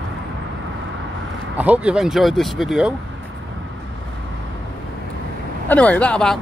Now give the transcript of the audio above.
I hope you've enjoyed this video. Anyway, that about